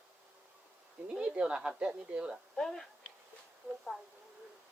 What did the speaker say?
นิดเดียวนะ หั่นแตะนิดเดียวนะ เออ มันตาย